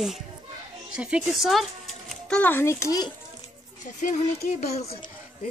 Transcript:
شايفين كيف صار؟ طلع هنيكي، شايفين هنيكي.